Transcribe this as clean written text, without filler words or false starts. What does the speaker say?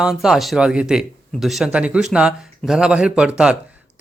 आशीर्वाद घेते. दुष्यंत आणि कृष्णा घराबाहेर पडतात.